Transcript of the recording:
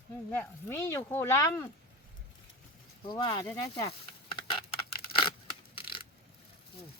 นี่แหละ มีอยู่คู่ลำ เพราะว่าได้จ้ะ